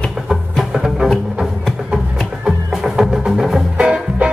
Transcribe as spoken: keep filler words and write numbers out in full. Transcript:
(no speech)